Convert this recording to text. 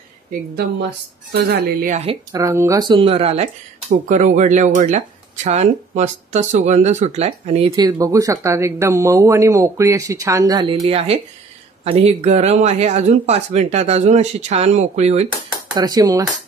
एकदम मस्त झालेली आहे, रंग सुंदर आलाय. कुकर उघडल्या उघडल्या छान मस्त सुगंध सुटलाय आणि इथे बघू शकता एकदम मऊ आणि मोकळी अशी छान झालेली आहे. आणि ही गरम आहे, अजून 5 मिनिटात अजून अशी छान मोकळी होईल. तर अशी मस्त.